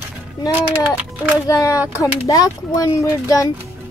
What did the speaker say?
Now we're gonna come back when we're done.